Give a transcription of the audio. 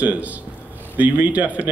The redefinition.